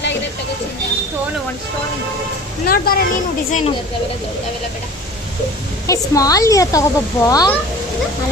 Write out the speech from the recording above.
Stone, ಒಂದು stone. ನೋಡ್ಬಾರ ನೀನು design. ಏ, ಸ್ಮಾಲ್ ತಗೋಬಬ್ಬ.